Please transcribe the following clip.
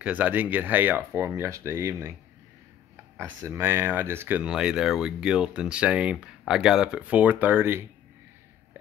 Because I didn't get hay out for them yesterday evening. I said, man, I just couldn't lay there with guilt and shame. I got up at 4:30.